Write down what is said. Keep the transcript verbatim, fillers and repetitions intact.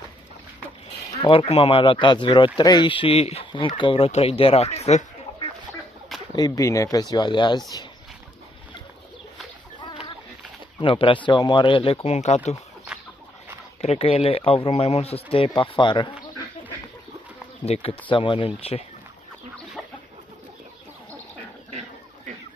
Oricum am mai luat azi vreo trei și încă vreo trei de rață. E bine pe ziua de azi. Nu prea se omoară ele cu mâncatul. Cred că ele au vrut mai mult să stea pe afară decât să mănânce.